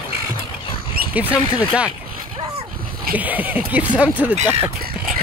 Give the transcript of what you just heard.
Give some to the duck. Give some to the duck.